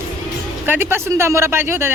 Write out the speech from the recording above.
कधीपासून धमोरा पाहिजे होता?